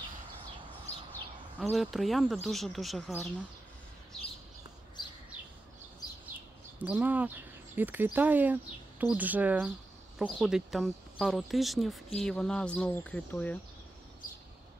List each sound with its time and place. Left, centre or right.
1.6 s speech: centre
6.8 s speech: centre
14.2 s a sound: left